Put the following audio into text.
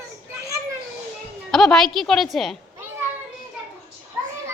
আবার ভাই কি করেছে?